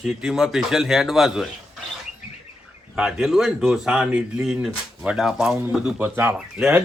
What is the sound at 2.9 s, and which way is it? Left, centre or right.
A man's voice, centre.